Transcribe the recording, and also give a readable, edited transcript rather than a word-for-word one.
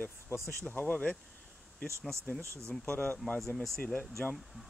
Basınçlı hava ve bir nasıl denir zımpara malzemesiyle cam.